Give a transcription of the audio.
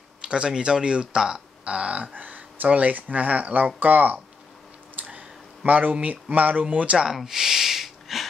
ก็จะมีเจ้าริวตะ เจ้าเล็กนะฮะ แล้วก็ มารุมูจัง